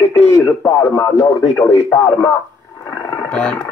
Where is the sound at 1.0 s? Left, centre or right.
Left.